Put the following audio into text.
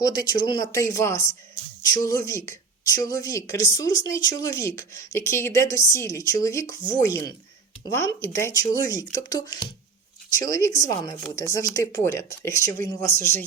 Ходить руна Тейваз. Чоловік, чоловік, ресурсний чоловік, який йде до цілі, чоловік-воїн. Вам іде чоловік. Тобто чоловік з вами буде завжди поряд, якщо він у вас вже.